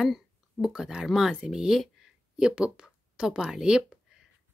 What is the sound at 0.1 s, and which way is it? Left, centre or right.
Speech, centre.